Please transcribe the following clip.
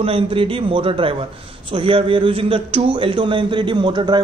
L293D motor driver. So here we are using the two L293D motor driver.